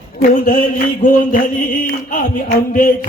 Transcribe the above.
गोंधळी गोंधळी आम्ही आंब्याची.